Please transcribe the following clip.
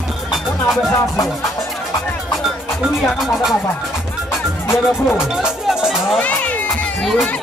Wo na abɛhyɛ aseɛ. Wowie a na madam aba. Yɛbɛkɔ o. One, two.